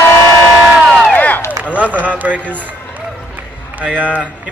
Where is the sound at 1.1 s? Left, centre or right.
Left.